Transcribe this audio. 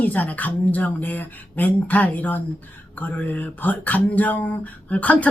이잖아요. 감정, 내 멘탈 이런 거를 감정을 컨트롤.